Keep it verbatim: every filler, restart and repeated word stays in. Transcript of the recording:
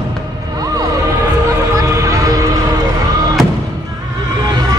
No, because he wasn't watching.